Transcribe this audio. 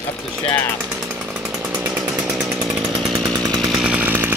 Up the shaft.